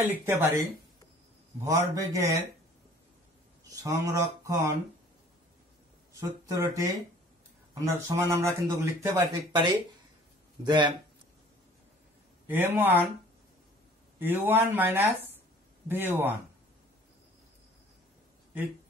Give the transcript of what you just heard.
লিখতে পারি ভরবেগের সংরক্ষণ সূত্রটি আমরা সমান আমরা কিন্তু লিখতে পারি যে m1 u1 minus v1।